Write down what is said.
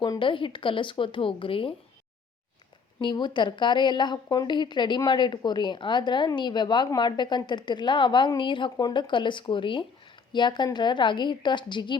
ಹಿಟ್ಟು ಕಲಸ್ಕೊತ ಹೋಗ್ರಿ. ನೀವು ತರಕಾರಿ ಎಲ್ಲ ಹಾಕ್ಕೊಂಡು ಹಿಟ್ಟು ರೆಡಿ ಮಾಡಿ ಇಟ್ಕೋರಿ. ಆದ್ರೆ ನೀವು ಯಾವಾಗ ಮಾಡ್ಬೇಕಂತಿರ್ತಿರಲ್ಲ ಅವಾಗ ನೀರು ಹಾಕ್ಕೊಂಡು ಕಲಸ್ಕೋರಿ. ಯಾಕಂದ್ರೆ ರಾಗಿ ಹಿಟ್ಟು ಅಷ್ಟು ಜಿಗಿ.